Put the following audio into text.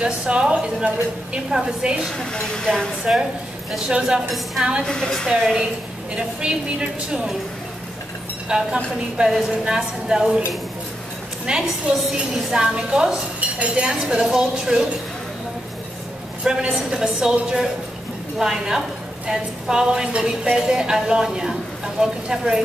Just saw is an improvisation of the lead dancer that shows off his talent and dexterity in a free meter tune accompanied by the Zurnas and Daouli. Next, we'll see Nizamikos, a dance for the whole troupe, reminiscent of a soldier lineup, and following will be Pete Alonia, a more contemporary